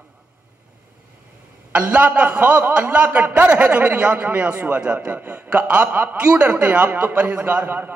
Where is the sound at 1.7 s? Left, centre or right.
Right.